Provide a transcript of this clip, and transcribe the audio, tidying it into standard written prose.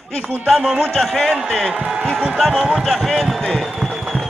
Y juntamos mucha gente, y juntamos mucha gente.